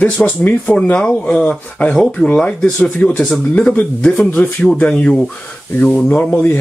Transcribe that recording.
This was me for now. I hope you like this review. It is a little bit different review than you normally.